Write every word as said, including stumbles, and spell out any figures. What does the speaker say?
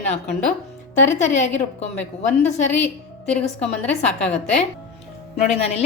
ಹಾಕ್ಕೊಂಡು ತರಿ ತರಿಯಾಗಿ ರುಬ್ಕೊಬೇಕು. ಒಂದು ಸರಿ ತಿರುಗಿಸ್ಕೊಂಬಂದರೆ ಸಾಕಾಗತ್ತೆ. ನೋಡಿ, ನಾನಿಲ್ಲಿ.